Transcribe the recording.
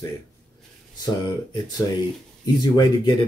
There. So it's a easy way to get it.